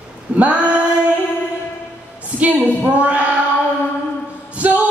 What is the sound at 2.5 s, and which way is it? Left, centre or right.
Speech, right.